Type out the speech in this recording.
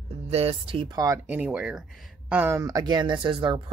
this teapot anywhere. Again, this is their